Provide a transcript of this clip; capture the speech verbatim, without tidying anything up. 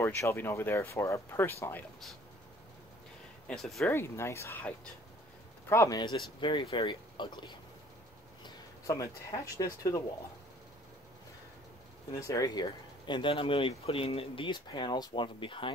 Storage shelving over there for our personal items. And it's a very nice height. The problem is it's very, very ugly. So I'm gonna attach this to the wall in this area here, and then I'm gonna be putting these panels, one of them behind.